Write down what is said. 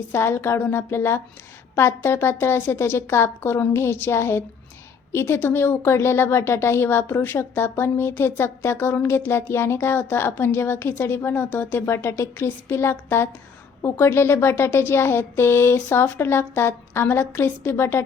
साल काढून आपल्याला पातळ पातळ असे त्याचे काप करून घ्यायचे आहेत. इथे तुम्ही उकडलेला बटाटाही वापरू शकता, पण मी इथे चकत्या करून घेतल्यात. याने काय होतं, आपण जेव्हा खिचडी बनवतो ते बटाटे क्रिस्पी लागतात. उकडलेले बटाटे जे आहेत ते सॉफ्ट लागतात. आम्हाला क्रिस्पी बटाटे.